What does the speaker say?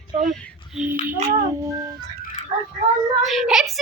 Tamam. Hepsi.